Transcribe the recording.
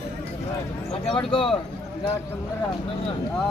అటు పడుకో. తొందరగా.